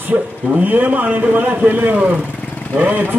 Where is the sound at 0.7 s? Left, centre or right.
Right.